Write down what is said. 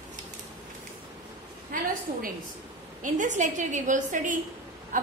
Hello students, in this lecture we will study